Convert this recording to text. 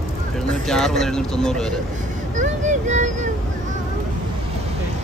706 മുതൽ 790 വരെ.